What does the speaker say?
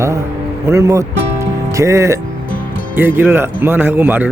오늘 뭐 개 얘기를만 하고 말을.